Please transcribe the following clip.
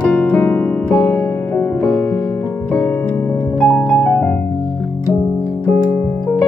(no speech)